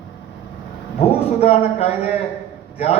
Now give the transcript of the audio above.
ಭೂ ಸುಧಾರಣಾ ಕಾಯ್ದೆ ಜಾರಿ.